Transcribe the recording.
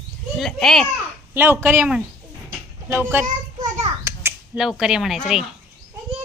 ए, लवकर ये म्हण, लवकर लवकर ये म्हणायचं रे.